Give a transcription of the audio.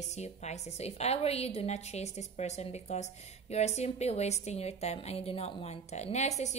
You, Pisces. So if I were you, do not chase this person because you are simply wasting your time and you do not want that. Next is